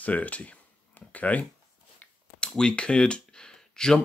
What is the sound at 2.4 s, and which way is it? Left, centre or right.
Speech, centre.